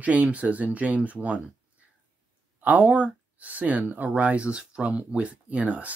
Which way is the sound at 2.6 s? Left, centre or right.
Right.